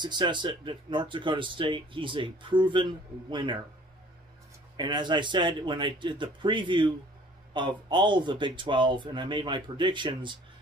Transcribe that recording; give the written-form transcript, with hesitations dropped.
Success at North Dakota State. He's a proven winner. And as I said when I did the preview of all of the Big 12 and I made my predictions,